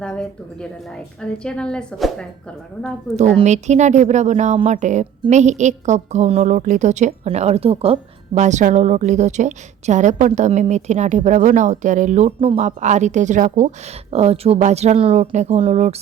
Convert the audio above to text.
આવે તો વિડીયોને લાઇક અને ચેનલને સબસ્ક્રાઈબ કરવાનું ના ભૂલતા. તો મેથીના ઢેબરા બનાવવા માટે મેં અહીં 1 કપ ઘઉંનો લોટ લીધો છે અને અડધો કપ બાજરાનો લોટ લીધો છે. જ્યારે પણ તમે મેથીના ઢેબરા બનાવો ત્યારે લોટનું માપ આ રીતે જ રાખવું. જો બાજરાનો લોટ ને ઘઉંનો લોટ